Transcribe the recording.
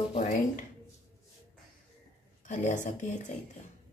Point खाली असा घ्यायचा इथं.